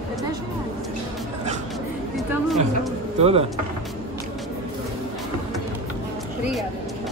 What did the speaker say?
É R$ 10. Então não. Toda? Obrigada.